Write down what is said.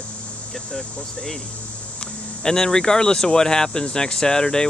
Get to close to 80. And then regardless of what happens next Saturday,